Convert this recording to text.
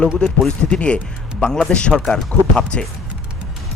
সংখ্যালঘুদের পরিস্থিতি নিয়ে বাংলাদেশ সরকার খুব ভাবছে।